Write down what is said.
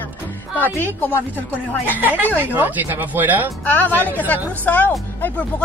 Papi, ¿cómo has visto el conejo ahí en medio, hijo? Si estaba afuera. Ah, vale, que se ha cruzado. Ay, por poco.